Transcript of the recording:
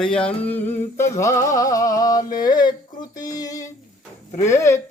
पर्यंत झाले कृती. त्रेता.